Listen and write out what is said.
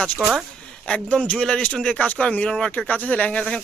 কাজ করা, একদম জুয়েলারি স্টোন দিয়ে কাজ করা, মিরর ওয়ার্কের কাজ আছে। লেহেঙ্গা দেখেন।